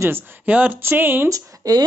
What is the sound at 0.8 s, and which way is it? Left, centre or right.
Speech, right.